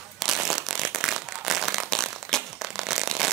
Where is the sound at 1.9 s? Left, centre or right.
Centre.